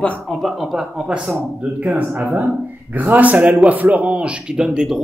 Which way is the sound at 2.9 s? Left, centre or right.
Right.